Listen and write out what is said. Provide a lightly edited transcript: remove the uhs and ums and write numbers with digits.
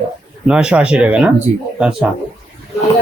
980 টাকা না? জি। আচ্ছা।